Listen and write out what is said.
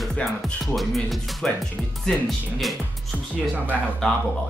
非常的不错，因为是去赚钱、去挣钱，而且除夕夜上班还有 double 吧。